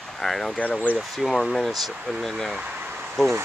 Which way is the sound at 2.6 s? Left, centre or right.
Right.